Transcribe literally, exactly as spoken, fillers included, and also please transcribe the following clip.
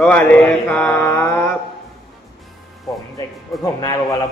สวัสดีครับ ผมเด็กผมนายบวร.